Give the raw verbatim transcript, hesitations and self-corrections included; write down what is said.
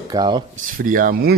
Local, esfriar muito.